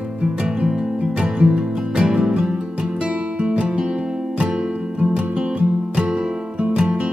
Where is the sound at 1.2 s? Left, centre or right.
Right.